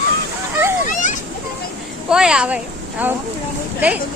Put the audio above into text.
പോയാ അവൻ.